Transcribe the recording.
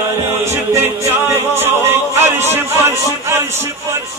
पूछते क्या हो अर्श पर, अर्श पर।